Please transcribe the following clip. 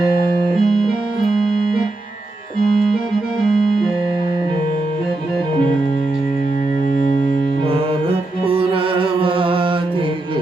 അറപ്പുറവാതിൽ.